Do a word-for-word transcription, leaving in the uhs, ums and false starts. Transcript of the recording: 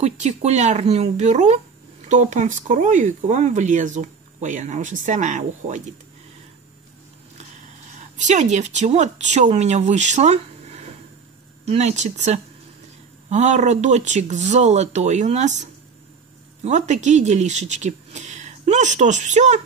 Кутикулярню уберу, топом вскрою и к вам влезу. Ой, она уже сама уходит. Все, девчи, вот что у меня вышло. Значит, городочек золотой у нас. Вот такие делишечки. Ну что ж, все.